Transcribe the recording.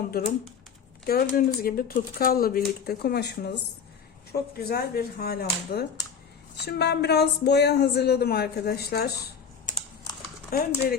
Durum. Gördüğünüz gibi tutkalla birlikte kumaşımız çok güzel bir hal aldı. Şimdi ben biraz boya hazırladım arkadaşlar. Öncelikle